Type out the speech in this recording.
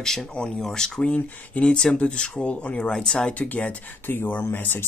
On your screen. You need simply to scroll on your right side to get to your message.